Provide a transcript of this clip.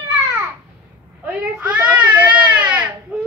Oh, you guys put all together.